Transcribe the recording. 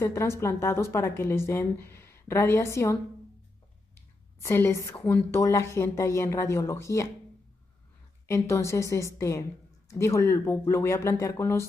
Ser trasplantados para que les den radiación, se les juntó la gente ahí en radiología. Entonces, dijo, lo voy a plantear con los